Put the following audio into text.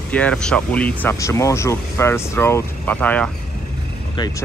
Pierwsza ulica przy morzu, First Road, Pattaya. Ok,